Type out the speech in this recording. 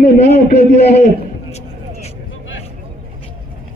ने नाम कर दिया है।